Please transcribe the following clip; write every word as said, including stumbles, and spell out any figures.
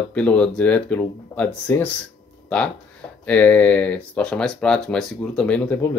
Pelo, direto pelo AdSense, tá? É, se tu achar mais prático, mais seguro também, não tem problema.